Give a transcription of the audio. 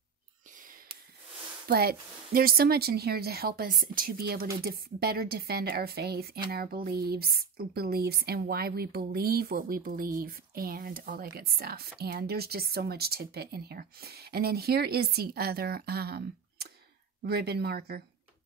But there's so much in here to help us to be able to better defend our faith and our beliefs and why we believe what we believe and all that good stuff. And there's just so much tidbit in here. And then here is the other ribbon marker.